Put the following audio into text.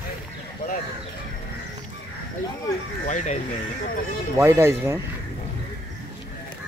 White eyes में है। White eyes में।